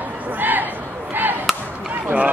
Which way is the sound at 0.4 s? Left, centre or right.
Right.